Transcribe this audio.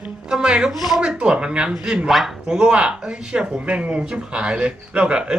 ทำไมก็เขาไปตรวจมันงั้นดิ้นวะ ผมก็ว่าเอ้ยเชี่ยผมแม่งงงชิบหายเลย แล้วก็เออ